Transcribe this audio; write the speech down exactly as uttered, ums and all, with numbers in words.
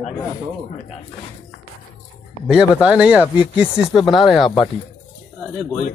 भैया बताए नहीं आप, ये किस चीज़ पे बना रहे हैं आप बाटी? अरे गोई।